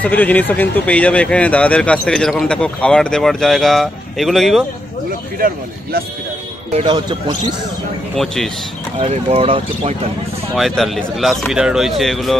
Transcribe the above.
কিছু জিনিসও কিন্তু পেয়ে যাবে এখানে দাদাদের কাছ থেকে, যেরকম দেখো খাবার দেওয়ার জায়গা। এগুলো কি গো? এগুলো ফিডার বলে, গ্লাস ফিডার। এটা হচ্ছে 25। 25। আর বড়টা হচ্ছে 45। 45। গ্লাস ফিডার রয়েছে এগুলো।